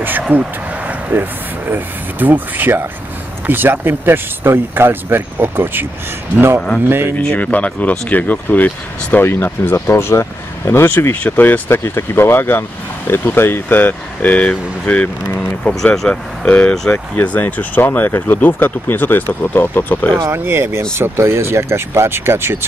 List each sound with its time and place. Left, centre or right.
0.0 s a sound: right
1.7 s speech: right
7.3 s speech: left
9.2 s speech: left
11.1 s speech: left
11.8 s speech: left
15.8 s speech: centre
16.4 s speech: left
20.3 s speech: right